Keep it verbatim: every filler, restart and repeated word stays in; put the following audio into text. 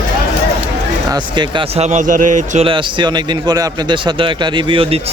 আজকে কাঁচা বাজারে চলে আসছি অনেকদিন পরে, আপনাদের সাথে একটা রিভিউ দিচ্ছি।